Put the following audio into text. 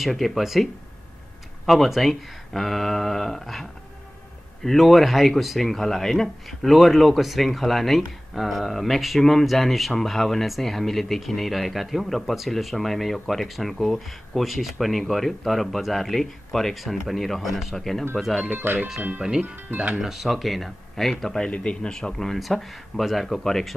सकेपछि अब चाहिँ लोवर हाईको श्रृङ्खला हैन, लोवर लोको श्रृङ्खला नै म्याक्सिमम जाने सम्भावना चाहिँ हामीले देखि नै रहेका थियौँ र पछिल्लो समयमा यो करेक्सनको कोसिस पनि गर्यो, तर बजारले करेक्सन पनि रहन सकेन, बजारले करेक्सन पनि धान्न सकेन है। तपाईले देख्न सक्नुहुन्छ बजारको करेक्सन।